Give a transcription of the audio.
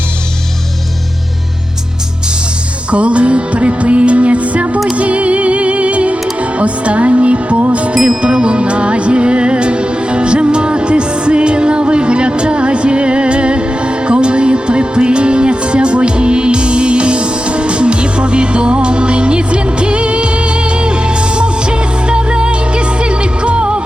Коли припиняться бої, останній постріл пролунає, вже мати сина виглядає, коли припиняться бої, ні повідомлень, ні дзвінків, мовчить старенький стільниковий.